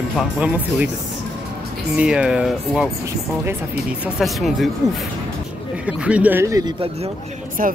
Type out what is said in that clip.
Enfin, vraiment, c'est horrible. Mais waouh, franchement, en vrai, ça fait des sensations de ouf. Gwenaëlle, elle est pas bien. Ça.